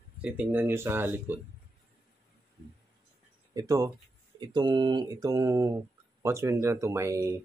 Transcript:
Kasi tingnan nyo sa likod. Itong watch winder na to may